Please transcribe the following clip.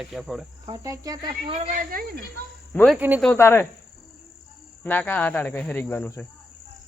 ફટાકિયા ફોડે. ફટાકિયા તો ફોડવા જોઈએ ને. મૂક ની તું તારે ના કા આટાણે કઈ હરીગવાનું છે.